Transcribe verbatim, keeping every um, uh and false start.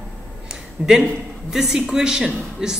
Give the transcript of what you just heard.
Then this equation is